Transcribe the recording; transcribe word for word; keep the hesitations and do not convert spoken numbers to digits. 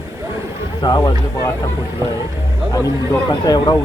सहा वाजले बघा, आता पोचलो आहे आणि लोकांचा एवढा.